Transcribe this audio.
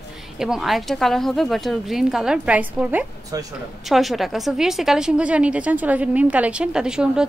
এবং আরেকটা কালার হবে bottle green colour. Price পড়বে 600 টাকা। 600 টাকা। সো ভিউয়ার্স, এই কালেকশনগুলো যারা নিতে চান চলে আসবেন মিম কালেকশন, তাদের শোরুমটা।